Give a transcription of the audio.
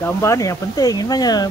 Gambar ni yang penting sebenarnya.